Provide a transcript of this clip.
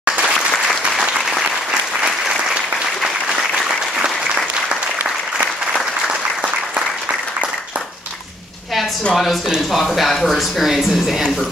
Pat Soranno is going to talk about her experiences and her